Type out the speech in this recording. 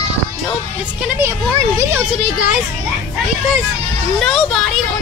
Nope, it's gonna be a boring video today, guys, because nobody.